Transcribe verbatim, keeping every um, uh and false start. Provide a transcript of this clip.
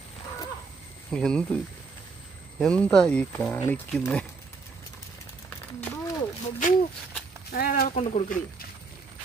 എന്ത് എന്താ ഈ കാണിക്കുന്നേ? കൊണ്ട് കൊടുക്കടി.